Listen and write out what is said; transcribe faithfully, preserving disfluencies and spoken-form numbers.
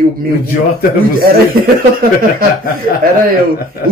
O meu, O idiota era você. Era eu. Era eu.